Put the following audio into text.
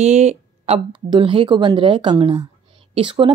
ये अब दुल्हे को बंध रहा है कंगना। इसको ना।